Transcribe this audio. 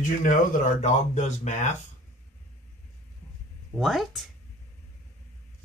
Did you know that our dog does math? What?